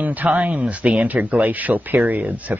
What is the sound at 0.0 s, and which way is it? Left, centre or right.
Speech, right.